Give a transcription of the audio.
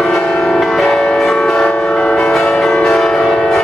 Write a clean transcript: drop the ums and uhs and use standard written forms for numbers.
(no speech)